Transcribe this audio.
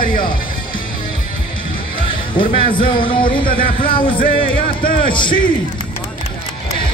Urmează o nouă rundă de aplauze, iată și...